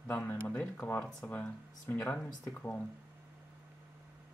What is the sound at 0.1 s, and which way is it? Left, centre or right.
Speech, left.